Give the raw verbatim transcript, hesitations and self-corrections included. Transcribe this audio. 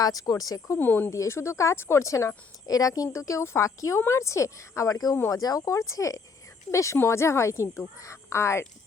কাজ করছে খুব মন দিয়ে, শুধু কাজ করছে না, এরা কিন্তু কেউ ফাঁকিও মারছে, আবার কেউ মজাও করছে, বেশ মজা হয় কিন্তু। আর।